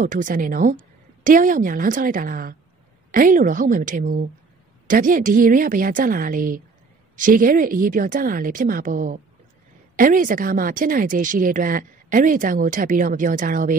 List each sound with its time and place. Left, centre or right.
0.0 s speech: right